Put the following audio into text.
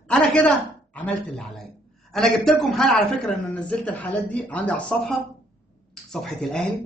أنا كده عملت اللي عليا. أنا جبت لكم حاله على فكرة، ان أنا نزلت الحالات دي عندي على الصفحة، صفحة الأهلي.